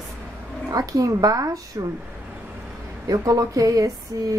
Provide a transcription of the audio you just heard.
Aqui embaixo eu coloquei esse